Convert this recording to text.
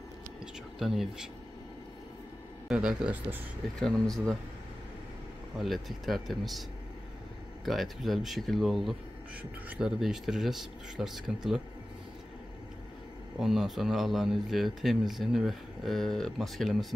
Hiç yoktan iyidir. Evet arkadaşlar, ekranımızı da hallettik, tertemiz. Gayet güzel bir şekilde oldu. Şu tuşları değiştireceğiz. Tuşlar sıkıntılı. Ondan sonra Allah'ın izniyle temizliğini ve maskelemesini.